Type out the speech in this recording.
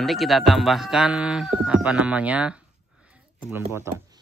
Nanti kita tambahkan apa namanya, belum potong.